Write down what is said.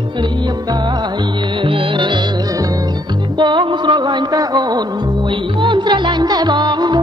រៀបកាយបងស្រឡាញ់តែអូនមួយ អូនស្រឡាញ់តែបង។